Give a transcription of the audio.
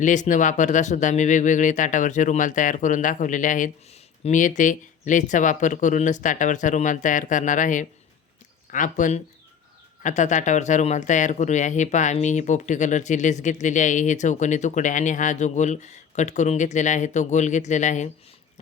लेस न वापरतासुद्धा मी वेगवेगळे ताटावरचे रुमाल तयार करून दाखवलेले आहेत. मी येथे लेसचा वापर करूनच ताटावरचा रुमाल तयार करणार आहे. आपण आता ताटावरचा रुमाल तयार करूया. हे पहा, मी ही पोपटी कलरची लेस घेतलेली आहे. हे चौकोनी तुकडे आणि हा जो गोल कट करून घेतलेला आहे तो गोल घेतलेला आहे.